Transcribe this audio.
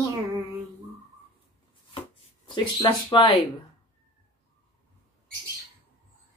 6 plus 5.